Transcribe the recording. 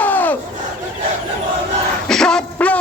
শাপলা।